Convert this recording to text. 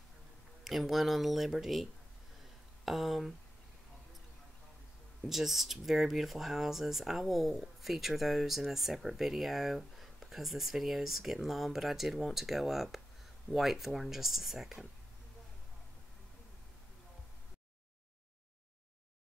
And one on Liberty. Just very beautiful houses. I will feature those in a separate video because this video is getting long, but I did want to go up Whitethorn just a second.